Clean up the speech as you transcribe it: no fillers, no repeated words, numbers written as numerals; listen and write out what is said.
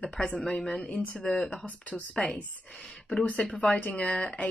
the present moment, into the hospital space, but also providing a